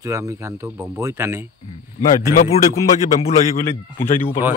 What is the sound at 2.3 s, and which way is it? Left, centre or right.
Speech, left.